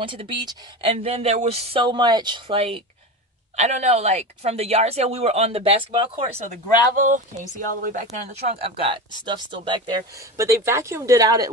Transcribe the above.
Went to the beach, and then there was so much, like, I don't know, like from the yard sale, we were on the basketball court, so the gravel, can you see all the way back there in the trunk? I've got stuff still back there, but they vacuumed it out at